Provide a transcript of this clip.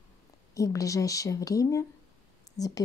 И в ближайшее время запишу.